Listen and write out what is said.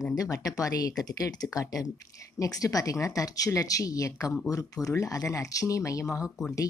வந்து வட்டப்பாதை இயக்கத்துக்கு எடுத்துக்காட்டு. நெக்ஸ்ட் பார்த்தீங்கன்னா தற்சுழற்சி இயக்கம். ஒரு பொருள் அதன் அச்சினை மையமாக கொண்டு